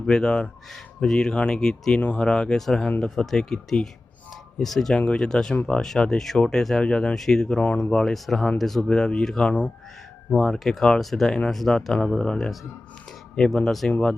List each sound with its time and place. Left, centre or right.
0.0 s speech: centre
9.5 s speech: centre
13.7 s speech: centre